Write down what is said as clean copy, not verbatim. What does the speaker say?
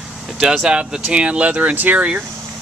It does have the tan leather interior.